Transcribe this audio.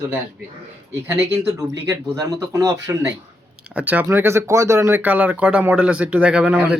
চলে আসবে। এখানে কিন্তু ডুপ্লিকেট বোঝার মতো কোনো অপশন নাই। আচ্ছা, আপনার কাছে কয় ধরনের কালার, কয়টা মডেল আছে একটু দেখাবেন আমাদের?